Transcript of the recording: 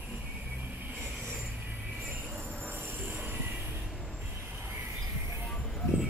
(no speech)